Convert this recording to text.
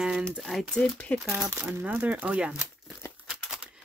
And I did pick up another, oh yeah.